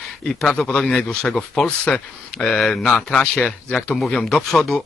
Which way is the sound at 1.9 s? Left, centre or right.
Left.